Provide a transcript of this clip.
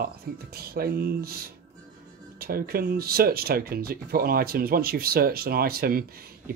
I think the cleanse tokens, search tokens that you put on items. Once you've searched an item, you